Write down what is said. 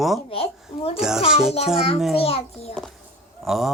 Evet. Burada Gerçekten mi? Yazıyor. Aa.